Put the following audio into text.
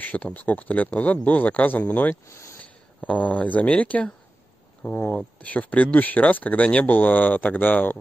Еще там сколько-то лет назад был заказан мной из Америки. Вот. Еще в предыдущий раз, когда не было тогда